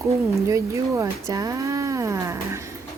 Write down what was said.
กุ้งยั่วๆจ้า